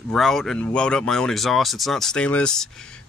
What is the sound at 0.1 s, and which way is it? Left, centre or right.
Speech, centre.